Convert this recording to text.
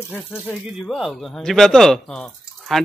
Fresh fresh ହେଇକି ଯିବା ଆଉ। ଯିବା ତ? ହଁ।